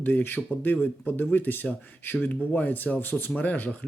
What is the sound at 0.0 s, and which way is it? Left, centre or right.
Speech, left.